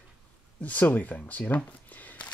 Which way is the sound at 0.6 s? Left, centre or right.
Left.